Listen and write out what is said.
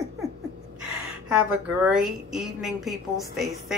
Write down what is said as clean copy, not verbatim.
Have a great evening, people. Stay safe.